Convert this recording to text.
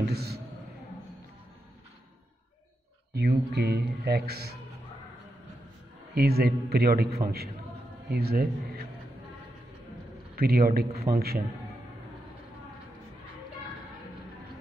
This ukx is a periodic function, is a periodic function.